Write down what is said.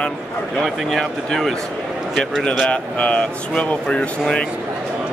The only thing you have to do is get rid of that swivel for your sling.